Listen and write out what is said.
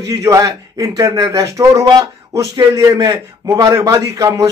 जो है internet restore हुआ, उसके लिए मैं मुबारकबादी का।